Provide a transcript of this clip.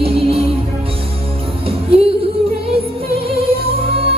You raise me up.